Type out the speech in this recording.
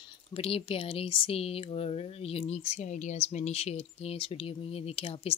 बड़े प्यारे से और यूनिक से आइडियाज़ मैंने शेयर किए हैं इस वीडियो में। ये देखिए आप इस।